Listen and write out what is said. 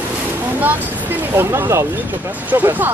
Ondan istemedi. Ondan da al ya, çok az. Çok az.